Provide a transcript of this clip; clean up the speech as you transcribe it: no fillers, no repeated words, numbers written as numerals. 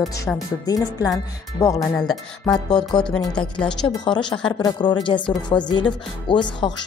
Shamsuddinov bilan bog'lanildi. Matbuot kotibining ta'kidlashicha, Buxoro shahar prokurori Jasur Fozilov o'z xohishi.